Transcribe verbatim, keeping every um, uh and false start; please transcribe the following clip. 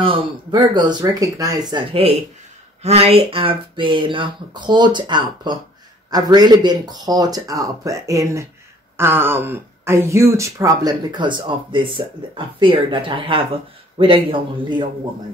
Um, Virgos recognize that, hey, I have been caught up. I've really been caught up in um, a huge problem because of this affair that I have with a young Leo woman.